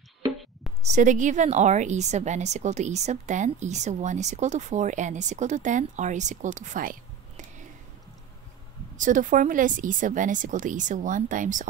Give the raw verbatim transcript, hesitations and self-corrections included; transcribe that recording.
So the given R, E sub n is equal to E sub ten, E sub one is equal to four, n is equal to ten, R is equal to five. So the formula is E sub n is equal to E sub one times